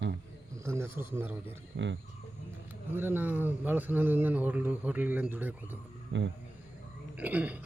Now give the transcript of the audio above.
ನಮ್ಮ ತಂದೆ ಹೆಸರು ಸುಂದರ ಪೂಜಾರಿ. ಅಂದರೆ ನಾವು ಭಾಳ ಸಣ್ಣದಿಂದ ಹೋಟ್ಲಲ್ಲಿ ದುಡಿಯೋಕೆ ಹೋದೆವು.